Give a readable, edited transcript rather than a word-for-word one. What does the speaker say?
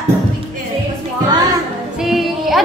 Si